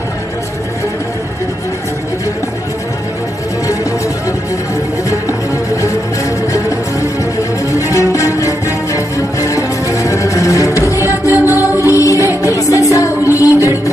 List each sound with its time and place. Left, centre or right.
7.7 s music: left